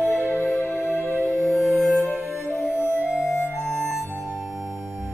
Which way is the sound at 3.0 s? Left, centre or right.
Right.